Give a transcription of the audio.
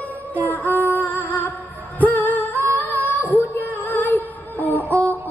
กราบเท้าคุณยายโอ้โอ้